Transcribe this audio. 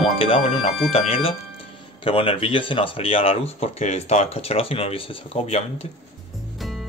Ha quedado, ¿vale? Una puta mierda. Que bueno, el vídeo ese no salía a la luz porque estaba escacharrado, si no lo hubiese sacado, obviamente.